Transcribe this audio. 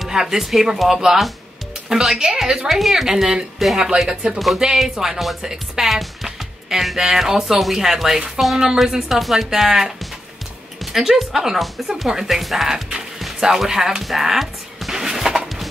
You have this paper, blah, blah. And be like, yeah, it's right here. And then they have like a typical day, so I know what to expect. And then also we had like phone numbers and stuff like that. And just, I don't know, it's important things to have. So I would have that.